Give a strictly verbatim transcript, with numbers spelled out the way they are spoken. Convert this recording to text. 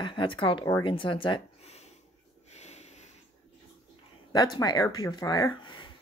That's called Oregon Sunset. That's my air purifier.